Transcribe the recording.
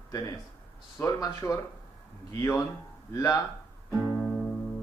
Tenés sol mayor, guión, la.